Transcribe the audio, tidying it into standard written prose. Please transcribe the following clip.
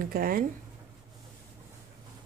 Kan.